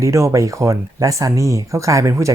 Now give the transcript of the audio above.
ลิโดไปอีกคน และซันนี่ก็กลายเป็นผู้จัด